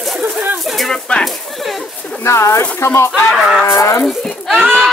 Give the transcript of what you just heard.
Give it back. No, come on, Adam.